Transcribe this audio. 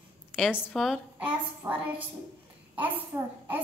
S for? S for S for.